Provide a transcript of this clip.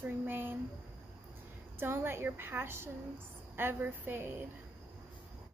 Remain. Don't let your passions ever fade.